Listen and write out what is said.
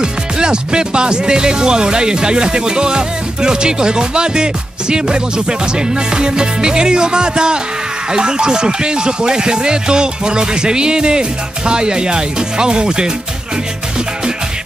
Las pepas del Ecuador. Ahí está, yo las tengo todas. Los chicos de combate, siempre con sus pepas. Mi querido Mata, hay mucho suspenso por este reto, por lo que se viene. Ay, ay, ay. Vamos con usted.